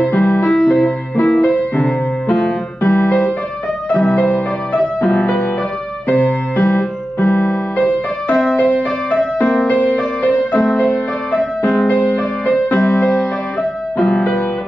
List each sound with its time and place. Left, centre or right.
0.0 s music: left
0.5 s music: centre